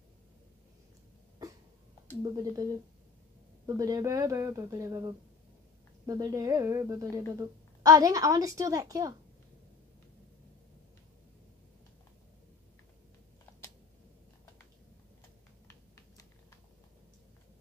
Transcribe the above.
Oh, dang it, I wanted to steal that kill.